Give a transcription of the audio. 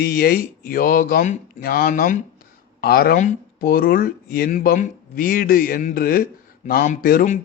கிரியை, யோகம், ஞானம், அறம், பொருள், இன்பம், வீடு என்று நாம் பெறும்.